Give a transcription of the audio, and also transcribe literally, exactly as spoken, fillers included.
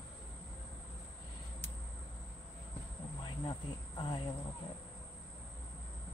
Widen out the eye a little bit.